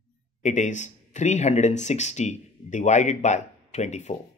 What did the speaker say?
It is 360 divided by 24.